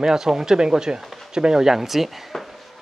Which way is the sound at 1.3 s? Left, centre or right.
Right.